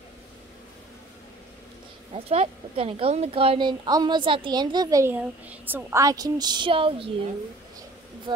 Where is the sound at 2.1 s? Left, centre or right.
Right.